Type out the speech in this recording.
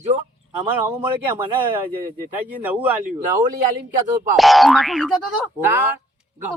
જો. અમારે હમો મળે કે મને જેઠાજી નવું આલ્યું. નવું લઈ આલીમ કહેતો હતો પાવ. માટલું લઈ જતો હતો? તાર.